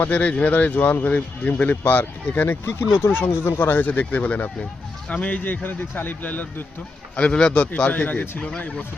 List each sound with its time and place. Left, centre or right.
0.0 s speech: left
7.2 s a man's voice: centre